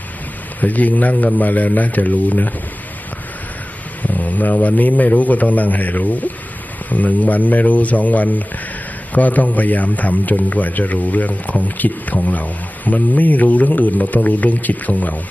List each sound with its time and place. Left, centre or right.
0.6 s speech: left
4.0 s speech: left